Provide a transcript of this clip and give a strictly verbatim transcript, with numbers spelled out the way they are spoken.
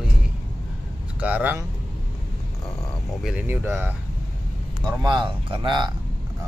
Sekarang eh, mobil ini udah normal karena.